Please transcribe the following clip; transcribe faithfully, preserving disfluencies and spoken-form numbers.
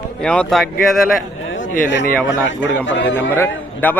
ఏమో తగ్గేదేలే. ఏలే నీ ఎవ నాకు కూడా కనపడుతుంది నెంబర్ డబల్.